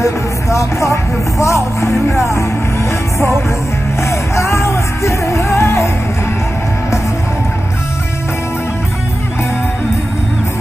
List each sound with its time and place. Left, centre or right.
0.0 s speech: left
2.3 s music: left